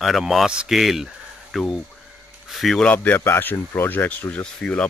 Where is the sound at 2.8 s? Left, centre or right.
Centre.